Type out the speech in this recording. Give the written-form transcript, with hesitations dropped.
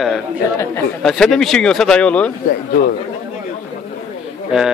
Ha, sen de mi için yoksa dayıoğlu? Doğru.